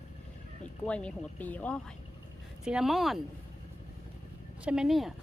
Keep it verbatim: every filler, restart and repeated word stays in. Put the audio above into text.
มีกล้วยมีหัวปีโอ้ย cinnamon ใช่ไหมเนี่ย